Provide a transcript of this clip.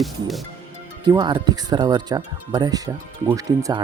वित्तीय किंवा आर्थिक स्तरावरच्या बऱ्याचशा गोष्टींचा.